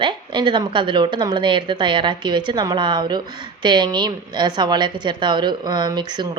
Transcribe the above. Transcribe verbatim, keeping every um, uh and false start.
എന്നിട്ട് നമുക്കതിലോട്ട് നമ്മൾ നേരത്തെ തയ്യാറാക്കി വെച്ച് നമ്മൾ ആ ഒരു തേങ്ങയും സവാളയൊക്കെ ചേർത്ത് ആ ഒരു മിക്സും കൂടെ.